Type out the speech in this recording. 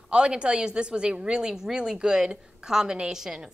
All I can tell you is this was a really, really good combination.